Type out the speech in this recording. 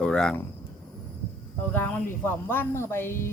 เตาราง เตารางมันมีความว่านเมื่อไป